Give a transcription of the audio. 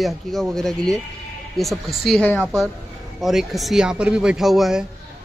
हकीका वगैरह के लिए। ये सब खस्सी है यहाँ पर, और एक खस्सी यहाँ पर भी बैठा हुआ है।